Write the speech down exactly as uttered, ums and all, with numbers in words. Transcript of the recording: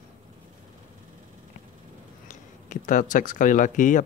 Kita cek sekali lagi.